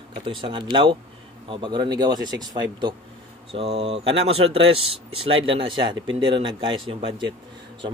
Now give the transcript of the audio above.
Katong isang adlaw. O bago ra ni gawas si 652. So kana, Master Tres, slide lang na siya, depende ra nagkaya sa inyong budget. So.